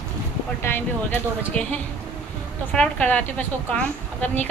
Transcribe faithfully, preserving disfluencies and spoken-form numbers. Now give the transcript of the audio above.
और टाइम भी हो गया, दो बज गए हैं। तो फटाफट कर आती हूँ मैं इसको काम, अगर नहीं।